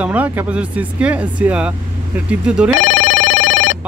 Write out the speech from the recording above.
আমরা ক্যাপাসিটর সিজকে টিপ দিয়ে ধরে।